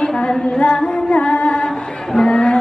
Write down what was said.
อันลานา